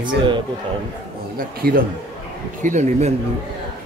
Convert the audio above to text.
是不同。哦，那 kiln 里面。